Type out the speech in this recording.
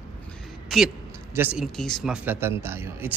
kit just in case maflatan tayo. It's